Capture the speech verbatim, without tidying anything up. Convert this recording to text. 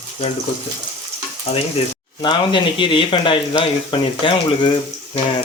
ரெண்டு கொத்து அதையும் சேர்த்து. நான் வந்து இன்றைக்கி ரீஃபண்ட் ஆயில் தான் யூஸ் பண்ணியிருக்கேன். உங்களுக்கு.